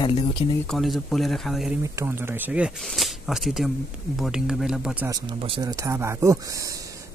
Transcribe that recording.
हालिदिएको, किनकि कलेजो पोलेर खाँदाखेरि मिठो हुन्छ रहेछ क्या। अस्ति त्यो बोटिङको बेला बच्चाहरूसँग बसेर थाहा भएको।